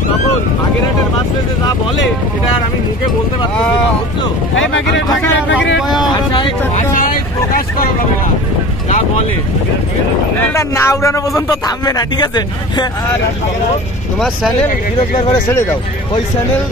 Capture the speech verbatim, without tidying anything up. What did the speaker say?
তখন বাগেরহাটের বাসে যে যা বলে সেটা আর আমি মুখে বলতে পারছি না, বুঝছো? ভাষায় ভাষায় প্রকাশ করা যাবে না যা বলে। এটা না উড়ানো পর্যন্ত থামবে না, ঠিক আছে? তোমার চ্যানেল ফিরোজ ভাই করে ছেড়ে দাও, ওই চ্যানেল।